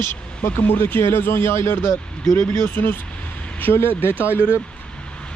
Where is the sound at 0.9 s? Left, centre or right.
Left.